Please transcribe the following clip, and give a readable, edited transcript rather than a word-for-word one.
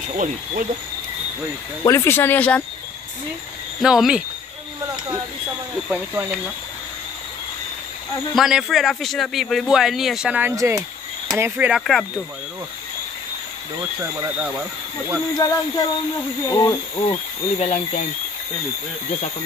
Hold it, hold it. Hold the fish nation? Me? No, me. Look for me two of them now. Man, they afraid of fishing the people, the boy Nation and Jay. And they afraid of crab too. Man, you know. Don't try man like that, man. What? We live a long time. Oh, we live a long time. Just a come.